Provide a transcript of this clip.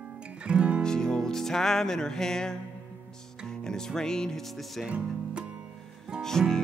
She holds time in her hands, and as rain hits the sand, she